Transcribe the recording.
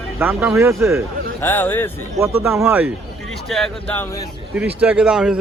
দাম টাম হয়েছে? হ্যাঁ হয়েছে। কত দাম হয়? 30 টাকা করে দাম হয়েছে। 30 টাকা দাম হয়েছে।